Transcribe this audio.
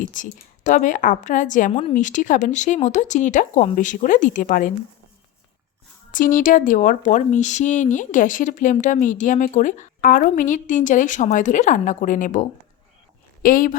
দিচ্ছি। তবে আপনারা যেমন মিষ্টি খাবেন সেই মতো চিনিটা কম বেশি করে দিতে পারেন। চিনিটা দেওয়ার পর মিশিয়ে নিয়ে গ্যাসের ফ্লেমটা মিডিয়ামে করে আরও মিনিট 3-4 সময় ধরে রান্না করে নেব। এই।